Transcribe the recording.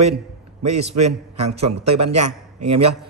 Made in Spain, hàng chuẩn của Tây Ban Nha anh em nhé.